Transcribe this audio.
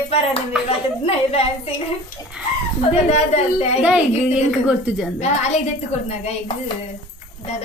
ದಾಯಿಗ್ ಎಂಕ್ ಗೊತ್ತು ಜನ. ಅಲ್ಲಿಗೆ ದೆತ್ತು ಕೊಡ್ನಾಗ ಈಗ.